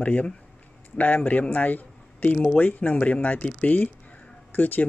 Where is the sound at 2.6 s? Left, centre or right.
Left.